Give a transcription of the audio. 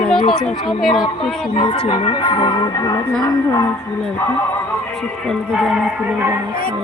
লাগিয়েছে, আর ফুলগুলো এত সুন্দর ছিল, বড় বড় গোলাপ, নানান ধরনের ফুল আর কি। শীতকালে তো জানো ফুলের বাহার।